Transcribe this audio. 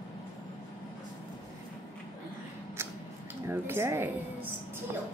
Okay. This is teal.